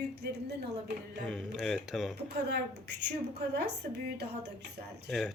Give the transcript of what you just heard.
Büyüklerinden alabilirler. Evet, tamam. Bu kadar küçüğü bu kadarsa büyüğü daha da güzeldir. Evet.